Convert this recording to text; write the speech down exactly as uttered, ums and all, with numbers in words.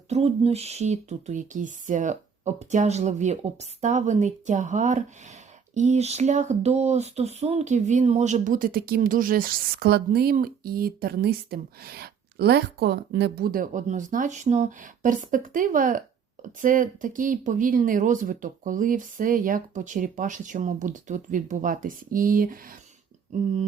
Труднощі, тут якісь обтяжливі обставини, тягар. І шлях до стосунків, він може бути таким дуже складним і тернистим. Легко не буде однозначно. Перспектива – це такий повільний розвиток, коли все як по черепашечому буде тут відбуватись. І